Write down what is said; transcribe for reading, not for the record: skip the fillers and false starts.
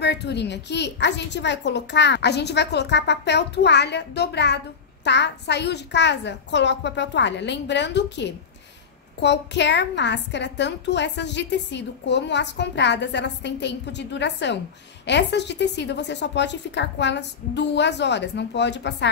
Aberturinha aqui, a gente vai colocar papel toalha dobrado, tá? Saiu de casa, coloca o papel toalha. Lembrando que qualquer máscara, tanto essas de tecido como as compradas, elas têm tempo de duração. Essas de tecido, você só pode ficar com elas 2 horas, não pode passar.